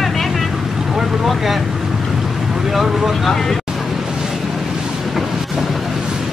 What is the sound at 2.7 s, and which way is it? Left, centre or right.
Speech, centre.